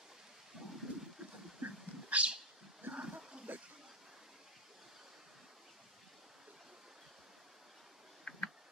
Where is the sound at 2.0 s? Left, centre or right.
Right.